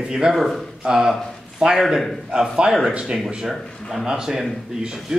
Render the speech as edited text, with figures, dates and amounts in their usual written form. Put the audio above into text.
If you've ever fired a fire extinguisher, I'm not saying that you should do